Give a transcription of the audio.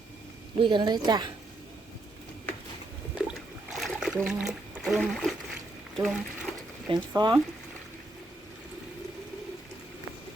ลุยกันเลยจ้ะ จุ่มจุ่ม จุ่ม เป็นฟอง